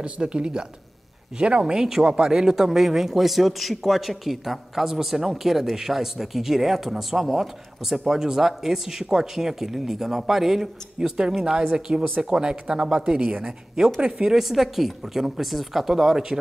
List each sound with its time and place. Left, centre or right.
0.0 s speech: right; by 10.7 s centre
11.0 s speech: centre
13.4 s speech: centre
14.3 s speech: centre